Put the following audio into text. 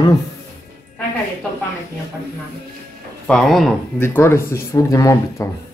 Kakav je to pametni apartman? Pa ono, di koristiš svugdje mobitel.